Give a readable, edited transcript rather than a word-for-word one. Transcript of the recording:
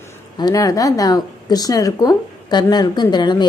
அதனால தான் கிருஷ்ணருக்கும் கர்ணருக்கும் இந்த நிலைமை.